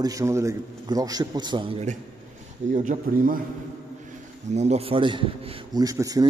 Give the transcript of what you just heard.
Ci sono delle grosse pozzanghere e io già prima, andando a fare un'ispezione.